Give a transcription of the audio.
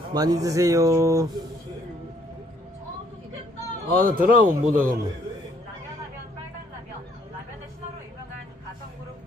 많이 드세요. 아, 나 드라마 못 보다 그러면. 라면 하면 빨간 라면, 라면의 신화로 유명한 가성그룹.